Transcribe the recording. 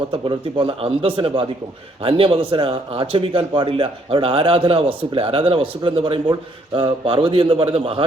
പുലർത്തിപ്പോകുന്ന അന്തസ്സിനെ ബാധിക്കും. അന്യമതസ്ഥനെ ആക്ഷേപിക്കാൻ പാടില്ല. അവരുടെ ആരാധനാ വസ്തുക്കൾ എന്ന് പറയുമ്പോൾ പാർവതി എന്ന് പറയുന്ന.